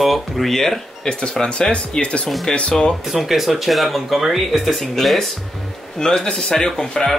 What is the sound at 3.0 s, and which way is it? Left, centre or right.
Speech, centre.